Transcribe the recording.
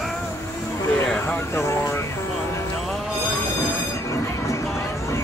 Yeah, honk the horn.